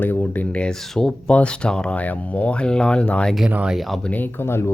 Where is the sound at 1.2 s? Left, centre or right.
Centre.